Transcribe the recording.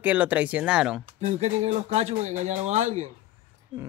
Que lo traicionaron. ¿Pero qué tienen los cachos que engañaron a alguien?